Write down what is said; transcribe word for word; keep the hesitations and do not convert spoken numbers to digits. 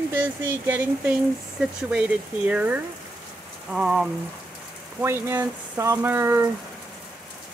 Busy getting things situated here. Um, appointments, summer.